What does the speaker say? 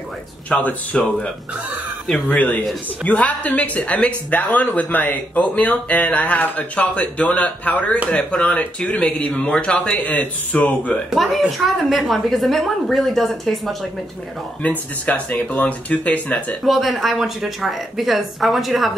Egg whites. Chocolate's so good. It really is. You have to mix it. I mixed that one with my oatmeal, and I have a chocolate donut powder that I put on it too to make it even more chocolate, and it's so good. Why don't you try the mint one? Because the mint one really doesn't taste much like mint to me at all. Mint's disgusting. It belongs in toothpaste and that's it. Well, then I want you to try it because I want you to have